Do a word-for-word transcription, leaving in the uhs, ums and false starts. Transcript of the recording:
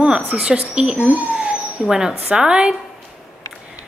Wants. He's just eaten. He went outside.